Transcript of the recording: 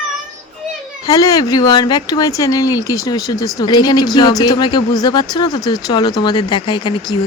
Hello everyone, back to my channel Nilkrishna Aishwarya. এখানে কি হচ্ছে তোমরা কেউ বুঝতে পারছো না তো? চলো তোমাদের দেখা এখানে কি হচ্ছে।